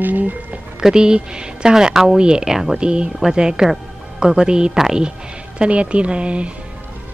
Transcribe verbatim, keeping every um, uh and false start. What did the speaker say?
嗰啲，即係可能歐耶啊嗰啲，或者腳嗰嗰啲底，即係呢一啲呢。